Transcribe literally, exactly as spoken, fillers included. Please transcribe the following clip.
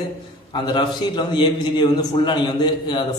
அந்த ரஃப் ஷீட்டில் வந்து ஏபிசிடியை வந்து ஃபுல்லாக நீங்கள் வந்து அதை.